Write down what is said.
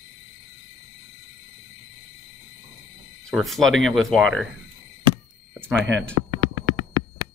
So we're flooding it with water. That's my hint.